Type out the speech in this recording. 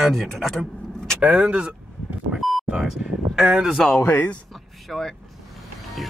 And as my thighs. And as always, Life's short.